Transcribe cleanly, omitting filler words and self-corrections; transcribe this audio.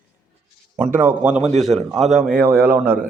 వెంటనే ఒక 100 మంది తీశారు. ఆదాము ఎలా ఉన్నారు?